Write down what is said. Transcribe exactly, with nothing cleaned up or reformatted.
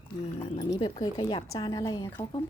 อ่ามันมีแบบเคยขยับจานอะไรอย่างเงี้ยเขาก็